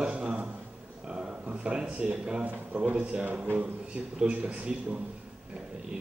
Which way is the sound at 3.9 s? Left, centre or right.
Right.